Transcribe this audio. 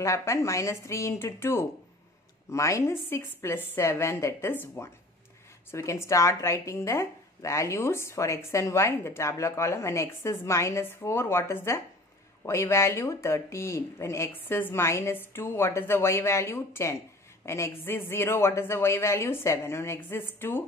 Will happen? Minus 3 into 2, minus 6 plus 7, that is 1. So we can start writing the values for x and y in the tabular column. When x is minus 4, what is the y value? 13. When x is minus 2, what is the y value? 10. When x is 0, what is the y value? 7. When x is 2,